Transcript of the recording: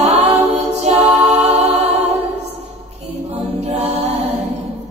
I would just keep on driving.